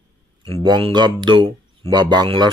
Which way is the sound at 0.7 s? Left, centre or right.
Centre.